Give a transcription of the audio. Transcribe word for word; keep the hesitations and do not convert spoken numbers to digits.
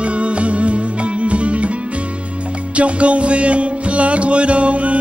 Trong công viên lá thôi đông.